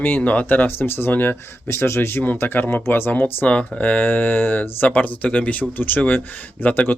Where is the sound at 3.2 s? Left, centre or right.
Left.